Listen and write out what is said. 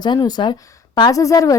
अंदाजानुसार 5000.